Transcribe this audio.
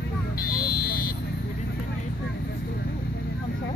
I'm sorry?